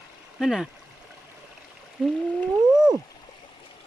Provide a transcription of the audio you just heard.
นั่นน่ะ โอ้